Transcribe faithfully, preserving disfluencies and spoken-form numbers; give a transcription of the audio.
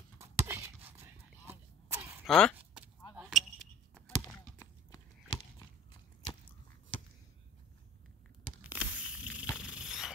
Huh?